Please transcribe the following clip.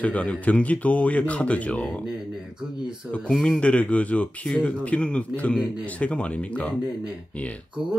아니고 경기도의 카드죠. 네네네. 거기서 국민들의 피눈 묻은 세금 아닙니까? 네네네. 예. 그걸.